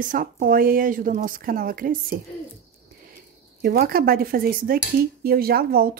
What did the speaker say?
Isso apoia e ajuda o nosso canal a crescer. Eu vou acabar de fazer isso daqui e eu já volto.